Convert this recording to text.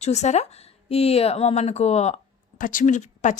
చూసారా, ఈ మనకు పచ్చిమిర్చి.